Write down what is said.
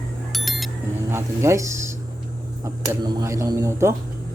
Tingnan natin guys. After ng mga ilang minuto.